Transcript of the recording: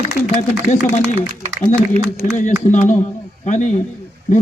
ప్రయత్నం చేస్తామని అందరికీ తెలియజేస్తున్నాను. కానీ.